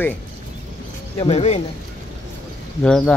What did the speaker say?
Yơh mơi win. Yơh, dah.